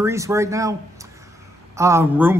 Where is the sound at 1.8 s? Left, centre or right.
Centre.